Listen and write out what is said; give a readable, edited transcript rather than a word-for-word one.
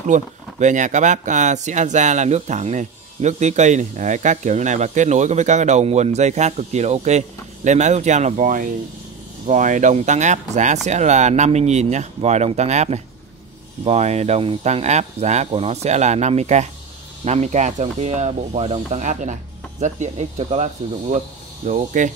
Luôn. Về nhà các bác sẽ ra là nước thẳng này, nước tưới cây này, đấy, các kiểu như này, và kết nối với các đầu nguồn dây khác cực kỳ là ok. Lên mã giúp cho em là vòi đồng tăng áp, giá sẽ là 50.000 nhá. Vòi đồng tăng áp này. Vòi đồng tăng áp giá của nó sẽ là 50k. 50k trong cái bộ vòi đồng tăng áp như này, rất tiện ích cho các bác sử dụng luôn. Rồi ok.